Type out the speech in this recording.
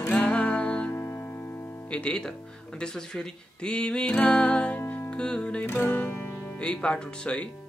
यति है त। अनि त्यसपछि फेरि तिमीलाई कुनै पल यही पार्ट उठ्छ है।